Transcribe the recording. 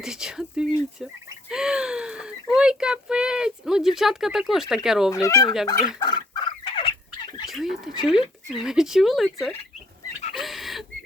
Дівчат, дивіться. Ой, капець! Ну, дівчатка також таке роблять, ну якби. Чуєте, чуєте? Ви чули це?